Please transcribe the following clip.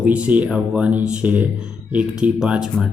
24એ આવવાની છે 1થી 5 માટે.